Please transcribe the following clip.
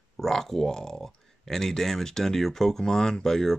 Rock Wall. Any damage done to your Pokemon by your